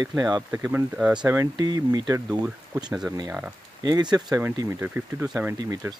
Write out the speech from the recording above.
देख लें आप, तकरीबन 70 मीटर दूर कुछ नज़र नहीं आ रहा। ये सिर्फ 70 metre, 50 to 70 metres.